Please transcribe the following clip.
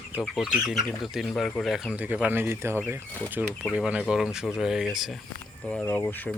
তো প্রতিদিন কিন্তু তিনবার করে এখন থেকে পানি দিতে হবে, প্রচুর পরিমাণে গরম শুরু হয়ে গেছে। তো আর অবশ্যই।